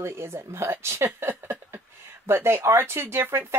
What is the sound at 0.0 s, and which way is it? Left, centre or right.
Speech, right.